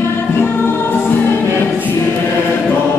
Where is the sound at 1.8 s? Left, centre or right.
Left.